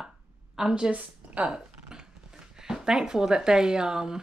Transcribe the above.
I'm just thankful that they